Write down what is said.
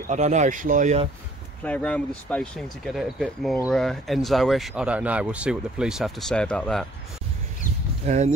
I don't know, shall I play around with the spacing to get it a bit more Enzo-ish? I don't know, we'll see what the police have to say about that. And